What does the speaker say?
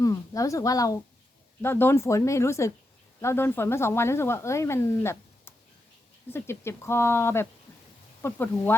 เรารู้สึกว่าเรา โดนฝนไม่รู้สึก เราโดนฝนมา2 วันรู้สึกว่าเอ้ยมันแบบ รู้สึกเจ็บเจ็บคอแบบ ปวดปวดหัว